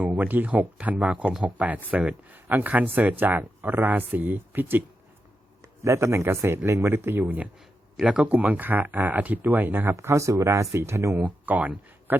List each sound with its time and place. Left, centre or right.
0.2 s speech: right
5.6 s speech: right
8.0 s speech: centre
9.9 s speech: right
11.2 s speech: right